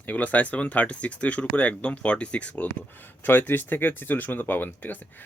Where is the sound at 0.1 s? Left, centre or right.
Left.